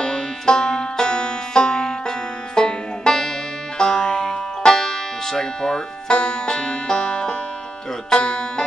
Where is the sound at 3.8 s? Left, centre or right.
Centre.